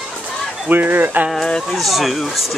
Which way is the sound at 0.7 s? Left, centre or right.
Right.